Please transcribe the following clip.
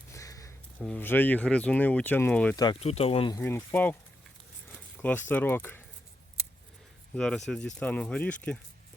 Вже їх гризуни утягнули. Так, тут вон він впав, кластерок. Зараз я дістану горішки.